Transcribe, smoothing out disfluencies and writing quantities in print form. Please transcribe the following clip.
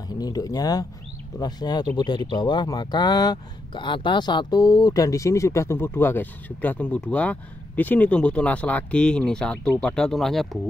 Ini induknya, tunasnya tumbuh dari bawah, maka ke atas satu, dan di sini sudah tumbuh dua guys, sudah tumbuh dua. Di sini tumbuh tunas lagi, ini satu, padahal tunasnya